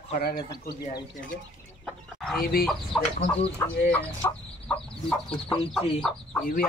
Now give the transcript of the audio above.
ଖରାରେ ତାଙ୍କୁ ଦିଆହେଇଛି ଏବେ। ଇଏ ବି ଦେଖନ୍ତୁ, ଇଏ ବି ଫୁଟେଇଛି ଇଏ ବି।